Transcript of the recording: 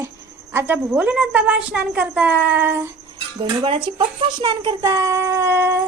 आता भोलेनाथ बाबा स्नान करता, गणूबाळाची पप्पा स्नान करता.